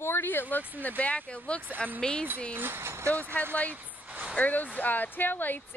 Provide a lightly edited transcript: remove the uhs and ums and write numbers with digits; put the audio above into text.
Sporty it looks in the back. It looks amazing. Those headlights, or those tail lights.